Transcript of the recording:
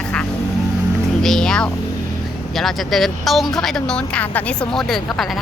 นะคะ ถึงแล้ว เดี๋ยวเราจะเดินตรงเข้าไปตรงโน้นกัน ตอนนี้ซูโม่เดินเข้าไปแล้วนะ